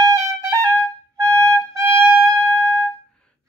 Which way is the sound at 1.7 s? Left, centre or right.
Centre.